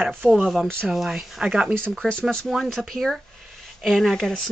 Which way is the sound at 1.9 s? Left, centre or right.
Centre.